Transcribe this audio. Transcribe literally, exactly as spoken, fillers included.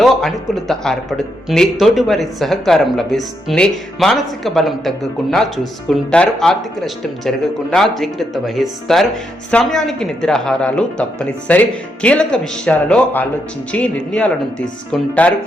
అనుకూలత ఏర్పడుతుంది. తోటివారి సహకారం లభిస్తుంది. మానసిక బలం తగ్గకుండా చూసుకుంటారు. ఆర్థిక నష్టం జరగకుండా జాగ్రత్త వహిస్తారు. సమయానికి నిద్రాహారాలు తప్పనిసరి. కీలక విషయాలలో ఆలోచించి నిర్ణయాలను తీసుకుంటారు.